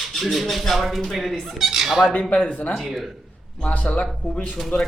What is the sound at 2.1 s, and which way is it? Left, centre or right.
Speech, left.